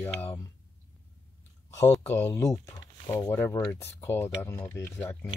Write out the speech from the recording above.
hook or loop or whatever it's called. I don't know the exact name.